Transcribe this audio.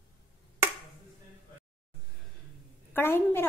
कढ़ाई में मेरा